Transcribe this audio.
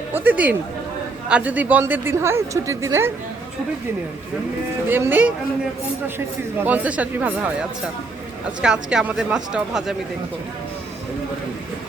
প্রতিদিন? আর যদি বন্ধের দিন হয়, ছুটির দিনে? ছুটির দিনে আর কি। এমনি? এমনি 50-60 পিস ভাজা। 50-60 ভাজা হয়। আচ্ছা, আজকে আমাদের মাছটাও ভাজা আমি দেখবো।